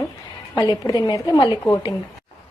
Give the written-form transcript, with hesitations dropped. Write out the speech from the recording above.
మళ్ళీ ఇప్పుడు దీని మీదకి మళ్ళీ కోటింగ్.